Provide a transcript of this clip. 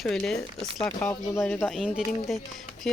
Şöyle ıslak havluları da indirimde.